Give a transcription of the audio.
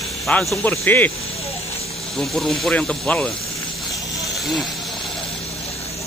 Langsung bersih. Lumpur-lumpur yang tebal.